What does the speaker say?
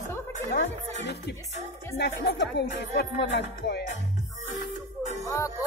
Да? Вместе. Нас можно поучить? Вот мы нас двое.